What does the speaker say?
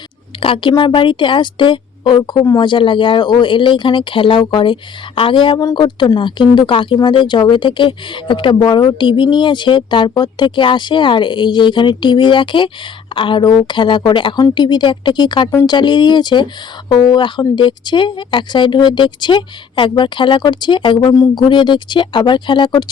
কাকিমার বাড়িতে আসতে ওর খুব মজা লাগে, আর ও এলে এখানে খেলাও করে। আগে এমন করতো না, কিন্তু কাকিমাদের যবে থেকে একটা বড় টিভি নিয়েছে তারপর থেকে আসে আর এই যে এখানে টিভি দেখে আর ও খেলা করে। এখন টিভিতে একটা কি কার্টুন চালিয়ে দিয়েছে, ও এখন দেখছে, এক সাইড হয়ে দেখছে, একবার খেলা করছে, একবার মুখ ঘুরিয়ে দেখছে, আবার খেলা করছে।